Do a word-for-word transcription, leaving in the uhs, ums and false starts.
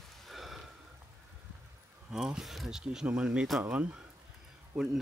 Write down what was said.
Ja, vielleicht gehe ich noch mal einen Meter ran. Unten.